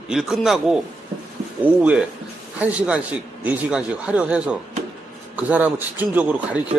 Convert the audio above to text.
일 끝나고 오후에 1시간씩, 4시간씩 하려 해서 그 사람을 집중적으로 가르쳐야.